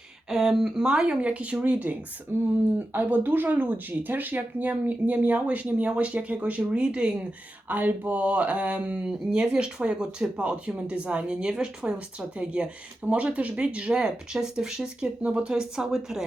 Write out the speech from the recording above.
Mają jakieś readings, albo dużo ludzi, też jak nie miałeś jakiegoś reading, albo nie wiesz twojego typa od Human Design, nie wiesz twoją strategię, to może też być, że przez te wszystkie, no bo to jest cały trend.